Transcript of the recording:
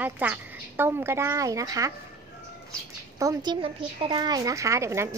จะต้มก็ได้นะคะ ต้มจิ้มน้ำพริกก็ได้นะคะ เดี๋ยวนะ